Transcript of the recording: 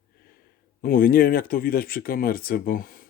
No mówię, nie wiem, jak to widać przy kamerce, bo